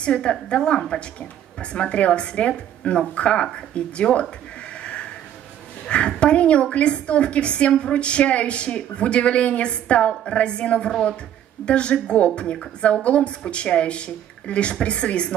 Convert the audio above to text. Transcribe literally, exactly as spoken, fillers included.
Все это до лампочки. Посмотрела вслед, но как идет! Паренек, листовки всем вручающий, в удивлении стал, разинув рот. Даже гопник, за углом скучающий, лишь присвистнул.